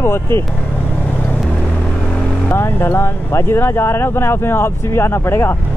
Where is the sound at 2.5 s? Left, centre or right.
Left.